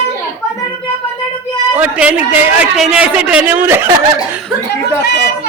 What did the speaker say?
15 રૂપિયા, 15 રૂપિયા। ও ট্রেন, ও ট্রেনে এসে ট্রেনের মধ্যে। নিকিতা।